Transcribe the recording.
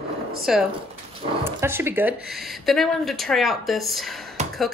So that should be good. Then I wanted to try out this